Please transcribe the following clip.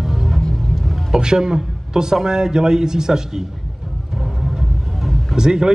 Ovšem to samé dělají i císařští. Z jejich.